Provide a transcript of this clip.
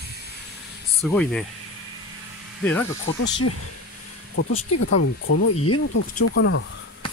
すごいね。で、なんか今年っていうか多分この家の特徴かな。